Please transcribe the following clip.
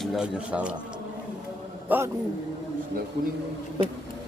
Sendalnya salah. Aduh. Sendal kuning.